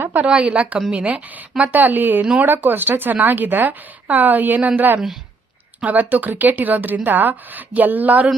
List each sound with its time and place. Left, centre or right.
0.0 s a sound: right
0.3 s a woman's voice: right
5.8 s speech: right